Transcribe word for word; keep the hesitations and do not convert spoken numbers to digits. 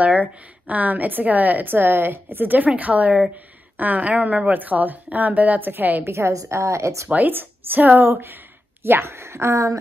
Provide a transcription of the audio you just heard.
Um, it's like a, it's a, it's a different color. Um, I don't remember what it's called, um, but that's okay because, uh, it's white. So yeah. Um,